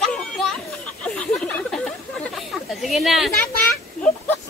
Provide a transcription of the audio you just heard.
Sige na. Isa pa.